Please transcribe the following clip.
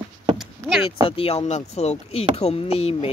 Geht's ja die anderen zurück, ich komm nie mehr.